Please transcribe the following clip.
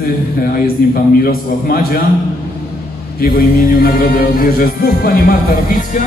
A jest nim pan Mirosław Madzia. W jego imieniu nagrodę odbierze znów pani Marta Rokicka.